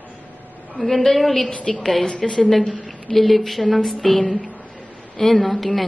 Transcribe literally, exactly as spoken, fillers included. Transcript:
Maganda yung lipstick, guys, kasi nag-leave siya ng stain. Ayan, no, tingnan.